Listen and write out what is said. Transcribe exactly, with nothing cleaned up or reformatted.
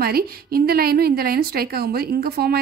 மாதிரி இந்த லைனும் இந்த லைனும் ஸ்ட்ரைக் ஆகும்போது இங்கே ஃபார்ம்.